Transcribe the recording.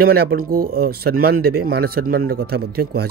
ମାନେ ଆପଣଙ୍କୁ ସମ୍ମାନ ଦେବେ, ମାନ ସମ୍ମାନର କଥା ମଧ୍ୟ କୁହାଯାଏ।